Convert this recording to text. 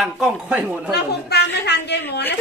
ตั้งกล้องค่อยหมดแล้ว เราคงตามไม่ทันยายหมอนแล้ว